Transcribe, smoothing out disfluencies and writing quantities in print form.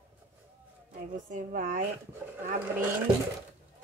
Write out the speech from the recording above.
Aí você vai abrindo.